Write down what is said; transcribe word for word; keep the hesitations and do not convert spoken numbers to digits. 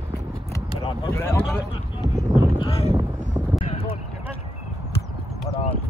Well done. I got it, I got it. Well done.